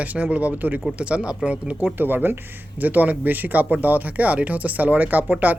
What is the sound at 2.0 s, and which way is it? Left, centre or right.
Speech, right.